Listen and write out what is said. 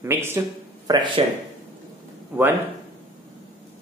Mixed fraction 1.